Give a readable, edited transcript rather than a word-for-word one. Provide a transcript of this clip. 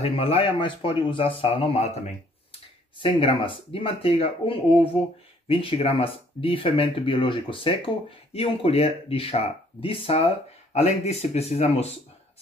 Himalaia, mas pode usar sal normal também. 100 gramas de manteiga, um ovo, 20 gramas de fermento biológico seco e um colher de chá de sal. Além disso, precisamos